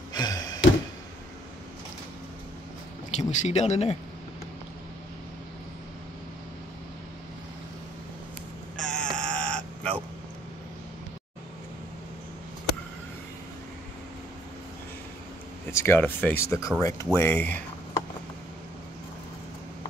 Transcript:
Can we see down in there? No. It's got to face the correct way.